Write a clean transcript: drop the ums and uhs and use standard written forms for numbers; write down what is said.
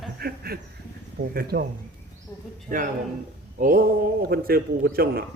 ปู่ผู้ชง ปู่พุทธ ย่าผมโอ้เพิ่นซื้อปูพุชงเนาะ